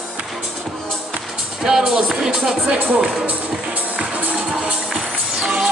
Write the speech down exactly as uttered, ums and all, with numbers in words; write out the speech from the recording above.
Carlos, tridsať sekúnd.